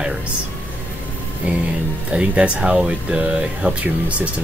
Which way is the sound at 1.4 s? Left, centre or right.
Right.